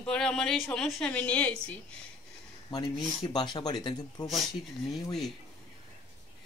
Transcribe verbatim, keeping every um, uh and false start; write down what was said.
পরে আমার এই সমস্যা আমি নিয়ে এসেছি। মানে মেয়েকে বাসা বাড়িতে একজন প্রবাসীর মেয়ে হয়ে।